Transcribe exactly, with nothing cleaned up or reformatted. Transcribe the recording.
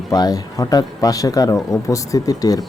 পায়। হঠাৎ পাশে কারো উপস্থিতি টের।